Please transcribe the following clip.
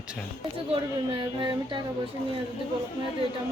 আচ্ছা। হচ্ছে গরিবের মেয়ে ভাই, আমি টাকা পয়সা নিয়ে যদি বলক না দিই, এটা।